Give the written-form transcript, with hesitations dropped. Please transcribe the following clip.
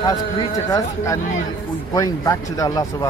Has created us and we're going back to the Allah subhanahu.